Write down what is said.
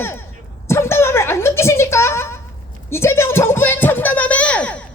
참담함을 안 느끼십니까? 이재명 정부의 참담함은